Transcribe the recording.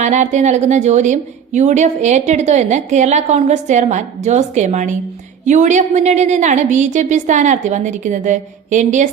സ്ഥാനാർത്ഥിയെ നൽകുന്ന ജോലിയും UDF ഏറ്റെടുത്തോ എന്ന് Kerala Congress chairman Jose K Mani. UDF മുന്നണിയിൽ നിന്നാണ് BJP സ്ഥാനാർത്ഥി വന്നിരിക്കുന്നത്. NDA.